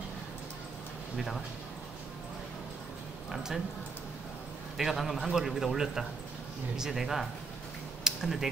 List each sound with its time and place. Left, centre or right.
1.1 s speech: centre
3.3 s speech: centre
4.7 s a man's voice: centre
8.0 s a sound: centre